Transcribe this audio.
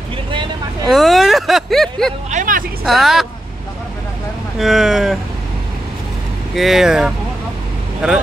Giring rene, Mas. Oh. Ayo, Mas, iki. Ah. Oke.